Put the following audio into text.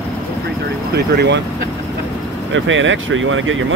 331. 331. They're paying extra. You want to get your money.